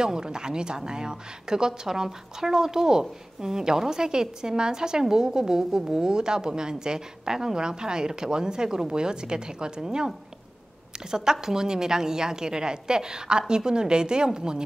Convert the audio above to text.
형으로 나뉘잖아요. 그것처럼 컬러도 여러 색이 있지만 사실 모으고 모으고 모으다 보면 이제 빨강, 노랑, 파랑 이렇게 원색으로 모여지게 되거든요. 그래서 딱 부모님이랑 이야기를 할 때, 아, 이분은 레드형 부모님.